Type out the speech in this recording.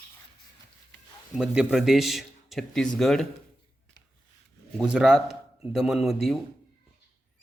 मध्य प्रदेश, छत्तीसगड, गुजरात, दमण व दीव.